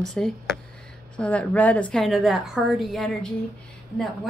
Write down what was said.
See? So that red is kind of that hearty energy, and that white.